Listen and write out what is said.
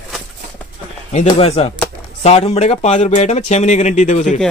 ये देखो ऐसा 60 में पड़ेगा, 5 रुपये आइटम है, 6 महीने की गारंटी देखो सिर्फ।